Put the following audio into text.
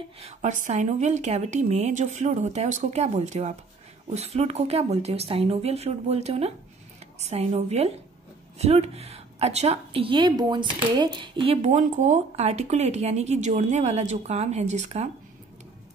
और synovial cavity में जो फ्लूइड होता है उसको क्या बोलते हो आप? उस फ्लूइड को क्या बोलते हो? साइनोवियल फ्लूइड बोलते हो ना, साइनोवियल फ्लूइड। अच्छा, ये बोन्स पे, ये बोन को आर्टिकुलेट यानी कि जोड़ने वाला जो काम है जिसका,